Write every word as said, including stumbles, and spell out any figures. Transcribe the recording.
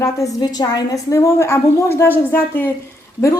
Брати звичайне сливове, або можна навіть взяти, беру.